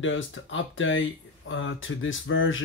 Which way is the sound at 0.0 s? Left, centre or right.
Left.